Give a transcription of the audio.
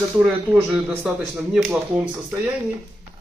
Которая тоже достаточно в неплохом состоянии.